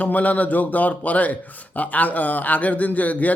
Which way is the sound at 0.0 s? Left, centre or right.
Left.